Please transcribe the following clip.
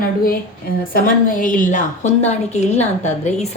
ನಡುವೆ ಸಮನ್ವಯ ಇಲ್ಲ, ಹೊಂದಾಣಿಕೆ ಇಲ್ಲ ಅಂತಾದರೆ ಈ.